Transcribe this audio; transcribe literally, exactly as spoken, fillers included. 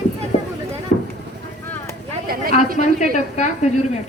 आसमान से टपका खजूर में.